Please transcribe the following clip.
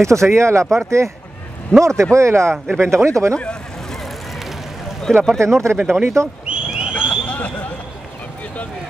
Esto sería la parte norte, pues, del Pentagonito, pues, ¿no? Esta es la parte norte del Pentagonito.